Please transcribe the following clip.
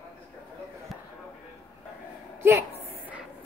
Yes.